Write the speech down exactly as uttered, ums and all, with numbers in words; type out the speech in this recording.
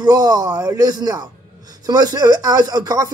Right, listen now. So much as a coffee.